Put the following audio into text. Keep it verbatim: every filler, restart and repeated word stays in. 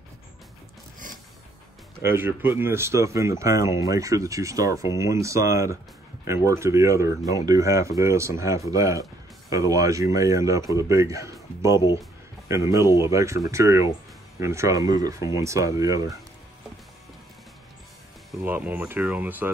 As you're putting this stuff in the panel, make sure that you start from one side and work to the other. Don't do half of this and half of that. Otherwise, you may end up with a big bubble in the middle of extra material. You're gonna try to move it from one side to the other. There's a lot more material on this side.